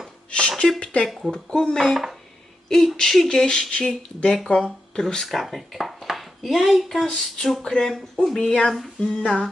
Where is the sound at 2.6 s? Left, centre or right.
Centre.